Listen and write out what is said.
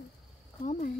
Có mà.